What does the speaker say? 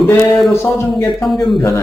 그대로 써준 게 평균 변화.